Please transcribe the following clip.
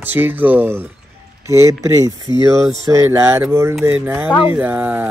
Chicos, qué precioso el árbol de Navidad.